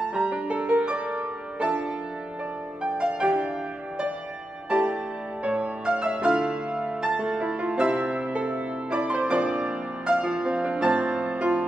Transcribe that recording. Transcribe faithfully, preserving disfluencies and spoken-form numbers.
(no speech)